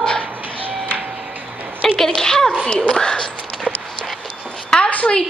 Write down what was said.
And get a cab view. Actually,